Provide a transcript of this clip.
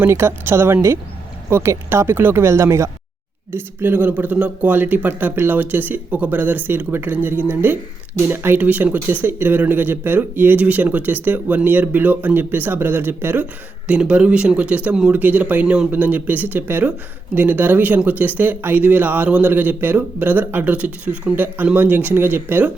గమనిక చదవండి. ఓకే, టాపిక్లోకి వెళ్దాం. ఇక డిస్ప్లేలో కనపడుతున్న క్వాలిటీ పట్టా పిల్ల వచ్చేసి ఒక బ్రదర్ సేల్కు పెట్టడం జరిగిందండి. దీని హైట్ విషయానికి వచ్చేస్తే 22గా చెప్పారు. ఏజ్ విషయానికి వచ్చేస్తే 1 ఇయర్ బిలో అని చెప్పేసి ఆ బ్రదర్ చెప్పారు. దీని బరువు విషయానికి వచ్చేస్తే 3 కేజీల పైనే ఉంటుందని చెప్పేసి చెప్పారు. దీని ధర విషయానికి వచ్చేస్తే 5600గా చెప్పారు. బ్రదర్ అడ్రస్ వచ్చి చూసుకుంటే హనుమాన్ జంక్షన్గా చెప్పారు.